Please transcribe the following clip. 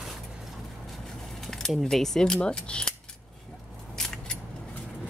Invasive much?